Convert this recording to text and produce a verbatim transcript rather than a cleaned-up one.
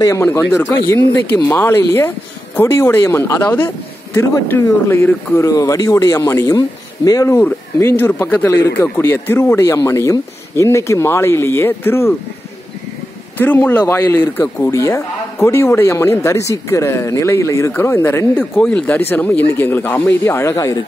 அம்மனுக்கு வந்திருக்கோம். இன்றைக்கு மாலையிலேயே கொடியுடையம்மன், அதாவது திருவொற்றியூர்ல இருக்கிற வடிவுடையம்மனையும் மேலூர் மீஞ்சூர் பக்கத்தில் இருக்கக்கூடிய திருவுடையம்மனையும் இன்னைக்கு மாலையிலேயே திரு திருமுல்ல வாயில் இருக்கக்கூடிய கொடியுடையம்மனையும் தரிசிக்கிற நிலையில இருக்கிறோம். இந்த ரெண்டு கோயில் தரிசனமும் இன்னைக்கு எங்களுக்கு அமைதி அழகா இருக்கு.